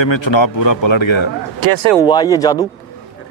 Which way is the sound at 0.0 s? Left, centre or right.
Left.